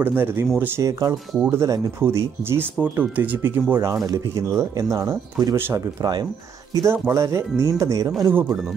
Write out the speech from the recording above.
രതിമൂർച്ചയേക്കാൾ കൂടുതൽ അനുഭൂതി G spot ഉത്തേജിപ്പിക്കുമ്പോഴാണ് ലഭിക്കുന്നത് എന്നാണ് ഭൂരിപക്ഷ അഭിപ്രായം. ഇത് വളരെ നീണ്ട നേരം അനുഭവപ്പെടുന്നു.